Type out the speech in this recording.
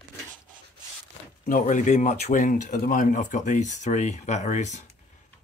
Not really been much wind at the moment. I've got these three batteries.